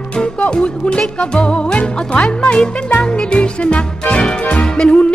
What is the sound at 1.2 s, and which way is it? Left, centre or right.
Speech, centre.